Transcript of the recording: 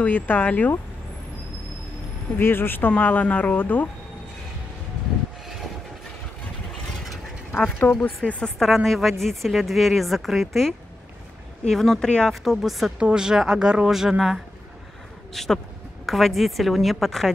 Италию. Вижу, что мало народу. Автобусы со стороны водителя, двери закрыты. И внутри автобуса тоже огорожено, чтоб к водителю не подходить.